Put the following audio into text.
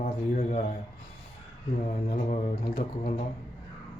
హీరోగా నిలదొక్కుకున్నాం.